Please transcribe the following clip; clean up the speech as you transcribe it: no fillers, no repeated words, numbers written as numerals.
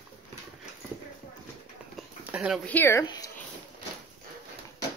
And then over here,